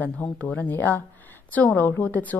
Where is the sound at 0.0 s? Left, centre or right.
Left.